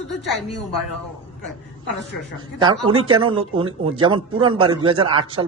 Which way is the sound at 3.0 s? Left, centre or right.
Centre.